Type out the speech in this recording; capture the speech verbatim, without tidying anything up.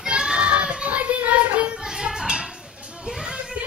No, why did I do that?